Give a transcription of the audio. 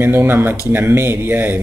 Una máquina media.